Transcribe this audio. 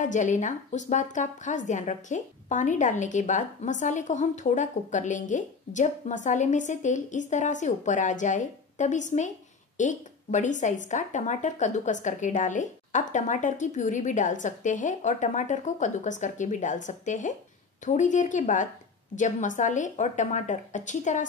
जले ना, उस बात का आप खास ध्यान रखें। पानी डालने के बाद मसाले को हम थोड़ा कुक कर लेंगे। जब मसाले में से तेल इस तरह से ऊपर आ जाए तब इसमें एक बड़ी साइज का टमाटर कद्दूकस करके डालें। आप टमाटर की प्यूरी भी डाल सकते हैं और टमाटर को कद्दूकस करके भी डाल सकते हैं। थोड़ी देर के बाद जब मसाले और टमाटर अच्छी तरह